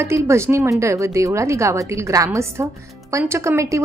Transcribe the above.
भजनी मंडळ व देवळाली गावातील ग्रामस्थ, पंच कमिटी.